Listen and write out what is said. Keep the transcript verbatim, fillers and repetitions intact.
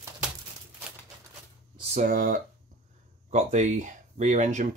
So, got the rear engine.